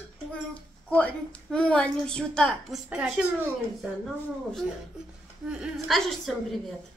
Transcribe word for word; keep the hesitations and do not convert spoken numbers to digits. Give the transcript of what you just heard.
Моню сюда пускать. Почему нельзя? Ну, можно. Скажешь всем привет?